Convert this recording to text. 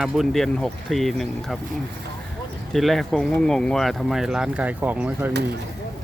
บุญเดือน6ทีหนึ่งครับ ทีแรกผมก็งงว่าทำไมร้านขายของไม่ค่อยมี